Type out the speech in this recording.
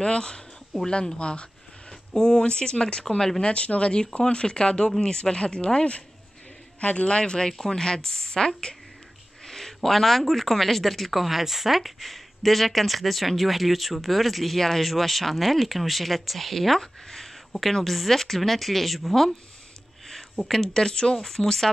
ولا noir. ونسيت ما قلت لكم البنات شنو غادي يكون في ال cadeau بالنسبة لهاد ال live. هاد ال live غيكون هاد ال sac، وأنا غنقول لكم علاش درت لكم هاد ال sac. Déjà كانت خداتو عندي واحد ال youtubeuse اللي هي راه جوا شانيل، اللي كنوجه لها التحية، وكانوا بزاف البنات اللي عجبهم، وكنت درتو في مسابقة.